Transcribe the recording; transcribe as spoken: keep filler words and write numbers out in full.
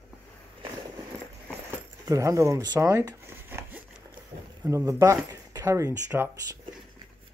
Got a handle on the side, and on the back carrying straps.